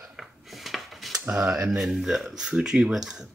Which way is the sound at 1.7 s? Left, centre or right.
Centre.